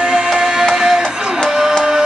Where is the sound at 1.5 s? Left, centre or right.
Centre.